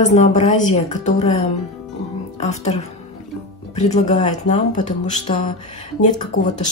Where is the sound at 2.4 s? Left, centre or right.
Centre.